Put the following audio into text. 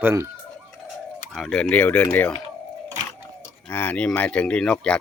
พึ่ง เอาเดินเร็วเดินเร็ว นี่หมายถึงที่นกจาก